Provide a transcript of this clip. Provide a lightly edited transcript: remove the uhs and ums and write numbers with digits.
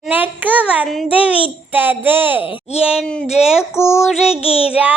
எனக்கு வந்துவிட்டது என்று கூறுகிறார்.